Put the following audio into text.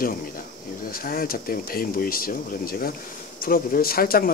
내려옵니다. 그래서 살짝 떼면 vein 보이시죠? 그러면 제가 probe를 살짝만.